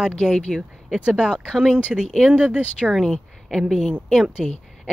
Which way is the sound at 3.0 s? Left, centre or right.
Centre.